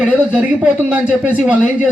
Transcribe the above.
ఏదో జరిగిపోతుందని చెప్పేసి వాళ్ళు ఏం